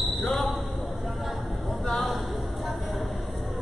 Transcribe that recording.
Jump. One down.